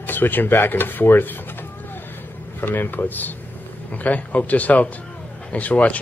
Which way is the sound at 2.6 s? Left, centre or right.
Left.